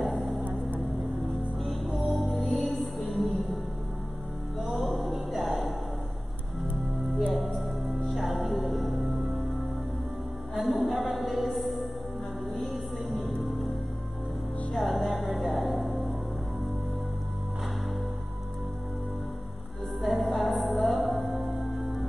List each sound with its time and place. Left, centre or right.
0.0 s vehicle: centre
1.6 s music: centre
4.6 s music: centre
7.5 s music: centre
10.5 s music: centre
14.7 s music: centre
20.0 s music: centre